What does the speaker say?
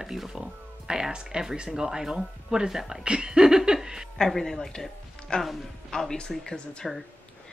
Beautiful? I ask every single idol, what is that like? I really liked it. Obviously, because it's her.